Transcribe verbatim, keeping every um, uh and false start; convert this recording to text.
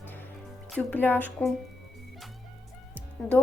Цю пляшку. До